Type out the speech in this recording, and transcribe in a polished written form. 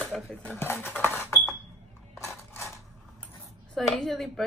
Stuff is in here. So I usually brush.